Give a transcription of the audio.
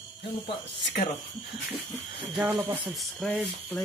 Jangan lupa sekarang. Jangan lupa subscribe, like.